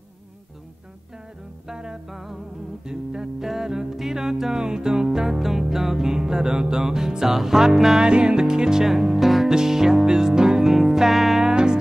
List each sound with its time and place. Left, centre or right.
1.7 s music: centre
2.0 s music: centre
2.8 s music: centre
8.1 s music: right
8.8 s music: centre
11.4 s music: centre